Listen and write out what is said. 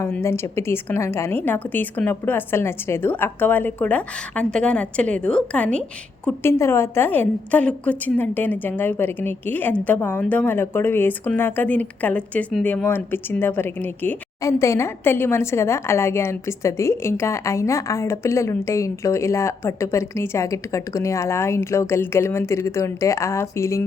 ఉందని చెప్పి తీసుకున్నాను. కానీ నాకు తీసుకున్నప్పుడు అస్సలు నచ్చలేదు. అక్క వాళ్ళకి కూడా అంతగా నచ్చలేదు. కానీ కుట్టిన తర్వాత ఎంత లుక్ వచ్చిందంటే నిజంగా ఈ పరికిణీకి ఎంత బాగుందో. మళ్ళీ కూడా వేసుకున్నాక దీనికి కలొచ్చేసిందేమో అనిపించింది ఆ పరికిణీకి. ఎంతైనా తల్లి మనసు కదా, అలాగే అనిపిస్తుంది. ఇంకా అయినా ఆడపిల్లలు ఉంటే ఇంట్లో ఇలా పట్టు పరికిణి జాకెట్ కట్టుకుని అలా ఇంట్లో గలిగలిమని తిరుగుతూ ఉంటే ఆ ఫీలింగ్.